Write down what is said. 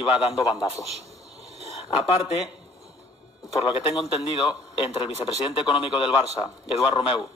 Iba dando bandazos. Aparte, por lo que tengo entendido, entre el vicepresidente económico del Barça, Eduard Romeu,